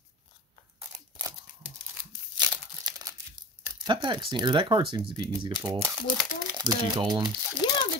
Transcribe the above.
That pack, or that card seems to be easy to pull. Which one? The G-Golems. Yeah, the